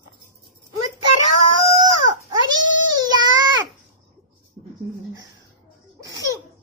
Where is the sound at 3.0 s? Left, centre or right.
Centre.